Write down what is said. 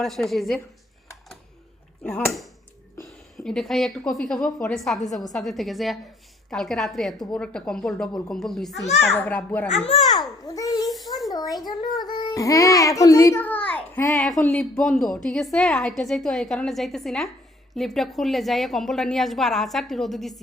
শেষ এই যে এখন এটা খাই একটু কফি খাবো, পরে ছাদে যাবো। ছাদে থেকে যে কালকে রাত্রে এত বড় একটা কম্বল, ডবল কম্বল ধুইছি সাবাবের আব্বু আর আমি। হ্যাঁ এখন লিফট, হ্যাঁ এখন লিফট বন্ধ, ঠিক আছে, হাইটে যাইতো এই কারণে যাইতেছি না। লিফটটা খুললে যাইয়ে কম্বলটা নিয়ে আসবো। আর আচারটি রোদে দিছি।